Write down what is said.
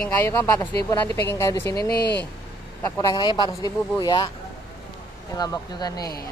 Packing kayu kan 400.000, nanti packing kayu di sini nih. Kita kurangin aja 400.000 Bu ya. Ini lombok juga nih.